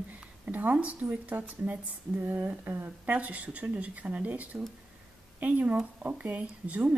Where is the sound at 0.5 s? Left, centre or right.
Right.